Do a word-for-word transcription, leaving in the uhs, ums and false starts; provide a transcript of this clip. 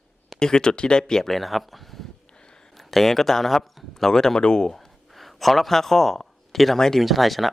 นี่คือจุดที่ได้เปรียบเลยนะครับ แต่ยังไงก็ตามนะครับ เราก็จะมาดูความลับ ห้า ข้อที่ทำให้ทีมชาติไทยชนะ